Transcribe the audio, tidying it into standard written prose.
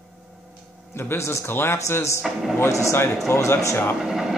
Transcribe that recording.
The business collapses. The boys decide to close up shop.